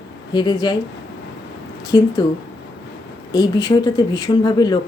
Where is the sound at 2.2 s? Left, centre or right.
Centre.